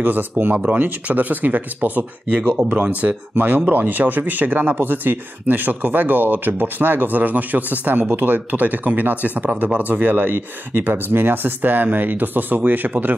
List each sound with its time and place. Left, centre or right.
0.0 s speech: right